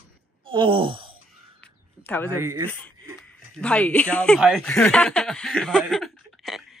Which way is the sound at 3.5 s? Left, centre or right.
Centre.